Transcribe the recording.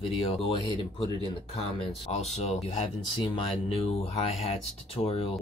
Video, go ahead and put it in the comments. Also, if you haven't seen my new hi-hats tutorial